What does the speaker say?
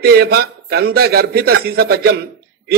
కంద గర్భిత సీస పద్యం.